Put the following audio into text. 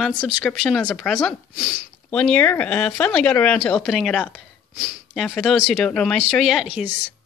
Month subscription as a present one year. Finally got around to opening it up. Now, for those who don't know Mystro yet, he's